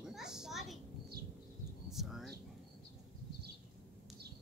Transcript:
Looks inside.